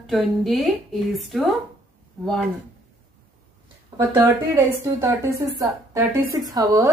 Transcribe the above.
20:1. അപ്പൊ 30 days to 36 hours.